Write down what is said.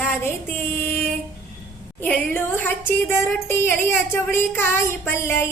ಆಗೈತಿ. ಎಳ್ಳು ಹಚ್ಚಿದ ರೊಟ್ಟಿ, ಎಳೆಯ ಚವಳಿ ಕಾಯಿ ಪಲ್ಯ.